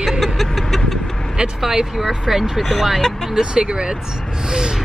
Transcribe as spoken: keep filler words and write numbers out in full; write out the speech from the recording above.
At five you are French with the wine and the cigarettes.